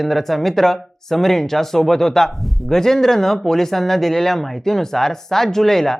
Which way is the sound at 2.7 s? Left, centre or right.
Centre.